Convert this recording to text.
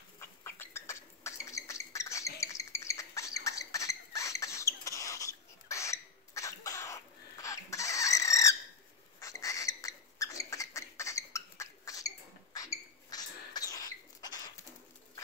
(no speech)